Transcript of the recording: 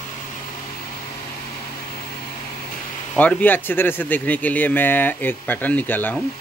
और भी अच्छे तरह से देखने के लिए मैं एक पैटर्न निकाला हूँ।